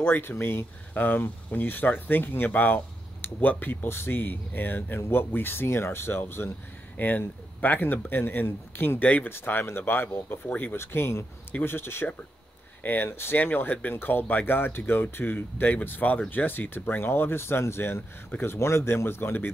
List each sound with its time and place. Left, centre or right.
0.0 s speech: left
7.0 s speech: left
9.3 s speech: left
10.8 s speech: left
12.8 s speech: left